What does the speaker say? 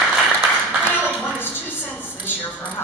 Haley, what is 2 cents this year for